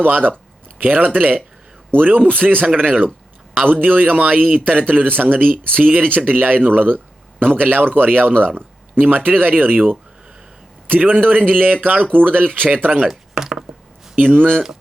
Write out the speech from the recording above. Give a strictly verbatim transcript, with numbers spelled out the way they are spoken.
വാദം. കേരളത്തിലെ ഒരു മുസ്ലിം സംഘടനകളും ഔദ്യോഗികമായി ഇത്തരത്തിലൊരു സംഗതി സ്വീകരിച്ചിട്ടില്ല എന്നുള്ളത് നമുക്കെല്ലാവർക്കും അറിയാവുന്നതാണ്. ഇനി മറ്റൊരു കാര്യം അറിയുമോ? തിരുവനന്തപുരം ജില്ലയേക്കാൾ കൂടുതൽ ക്ഷേത്രങ്ങൾ ഇന്ന്